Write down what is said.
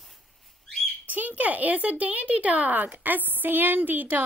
Tinka is a dandy dog, a sandy dog.